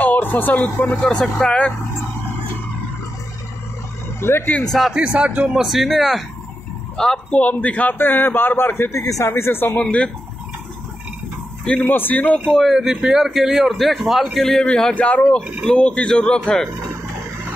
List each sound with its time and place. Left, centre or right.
0.0 s speech: left
1.0 s speech: centre
4.2 s speech: left
4.9 s a man's voice: centre
5.5 s a man's voice: centre
7.0 s a man's voice: centre; by 9.8 s left
9.8 s speech: centre
11.6 s a man's voice: centre
12.4 s a man's voice: centre
12.7 s a man's voice: centre
15.0 s a man's voice: centre